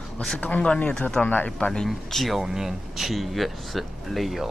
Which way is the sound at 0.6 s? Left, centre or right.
Left.